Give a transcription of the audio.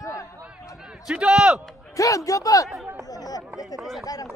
छिटो। Come, get back.